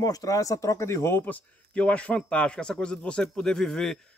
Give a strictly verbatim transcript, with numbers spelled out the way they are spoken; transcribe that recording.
Mostrar essa troca de roupas que eu acho fantástica, essa coisa de você poder viver.